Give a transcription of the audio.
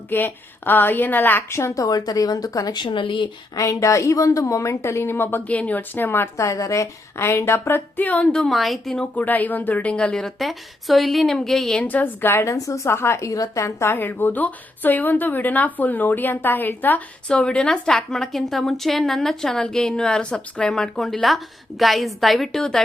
ಬಗ್ಗೆ ಏನೆಲ್ಲ ಆಕ್ಷನ್ ತಗೊಳ್ತಾರೆ ಈ ಒಂದು ಕನೆಕ್ಷನ್ ಅಲ್ಲಿ, ಅಂಡ್ ಈ ಒಂದು ಮೊಮೆಂಟ್ ಅಲ್ಲಿ ನಿಮ್ಮ ಬಗ್ಗೆ ಏನ್ ಯೋಚನೆ ಮಾಡ್ತಾ ಇದ್ದಾರೆ, ಅಂಡ್ ಪ್ರತಿಯೊಂದು ಮಾಹಿತಿನೂ ಕೂಡ ಈ ಒಂದು ರೀಡಿಂಗ್ ಅಲ್ಲಿ ಇರುತ್ತೆ. ಸೊ ಇಲ್ಲಿ ನಿಮ್ಗೆ ಏಂಜಲ್ಸ್ ಗೈಡೆನ್ಸ್ ಸಹ ಇರುತ್ತೆ ಅಂತ ಹೇಳ್ಬೋದು. ಸೊ ಈ ಒಂದು ವಿಡಿಯೋನ ಫುಲ್ ನೋಡಿ ಅಂತ ಹೇಳ್ತಾ, ಸೊ ವಿಡಿಯೋನ ಸ್ಟಾರ್ಟ್ ಮಾಡಕ್ಕಿಂತ ಮುಂಚೆ ನನ್ನ ಚಾನಲ್ಗೆ ಇನ್ನೂ ಯಾರು ಸಬ್ಸ್ಕ್ರೈಬ್ ಮಾಡ್ಕೊಂಡಿಲ್ಲ ಗೈಸ್, ದಯವಿಟ್ಟು.